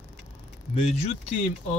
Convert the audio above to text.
Međutim,